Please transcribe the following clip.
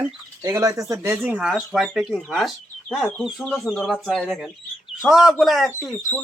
এগুলো হইতেছে বেজিং হাঁস, হোয়াইট পেকিং হাঁস। হ্যাঁ, খুব সুন্দর সুন্দর বাচ্চা। এই দেখেন সবগুলা একটি ফুল।